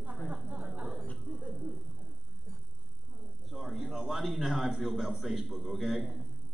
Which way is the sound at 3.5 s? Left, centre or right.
Centre.